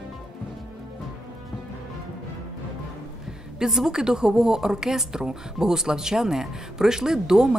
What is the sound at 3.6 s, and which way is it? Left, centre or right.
Speech, centre.